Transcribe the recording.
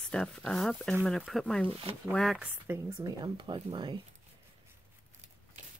Stuff up, and I'm going to put my wax things. Let me unplug my